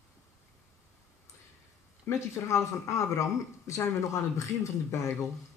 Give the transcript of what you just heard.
Met die verhalen van Abraham zijn we nog aan het begin van de Bijbel.